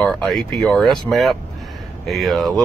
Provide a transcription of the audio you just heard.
APRS map, a